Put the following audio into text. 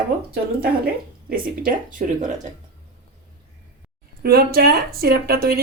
চলুন তাহলে রেসিপিটা শুরু করা যাক। রুহআফজা সিরাপটা তৈরি।